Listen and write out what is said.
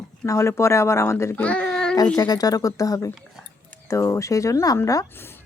না হলে পরে আবার আমাদেরকে এক জায়গায় জড়ো করতে হবে। তো সেই জন্য আমরা।